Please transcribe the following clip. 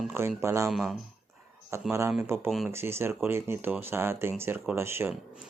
Coin pa lamang at marami pa pong nagsisirculate nito sa ating sirkulasyon.